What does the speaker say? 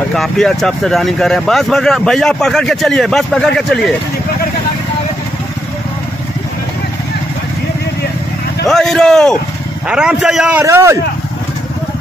काफी अच्छा से रनिंग कर रहे हैं। बस भैया पकड़ के चलिए, बस पकड़ के चलिए। ओ हीरो आराम से यार। ओए।